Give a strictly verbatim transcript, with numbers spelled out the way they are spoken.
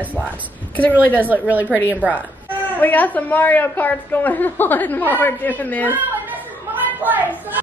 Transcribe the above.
Lights, because it really does look really pretty and bright. We got some Mario Karts going on while we're doing this.